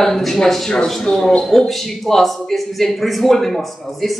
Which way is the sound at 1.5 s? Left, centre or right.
Centre.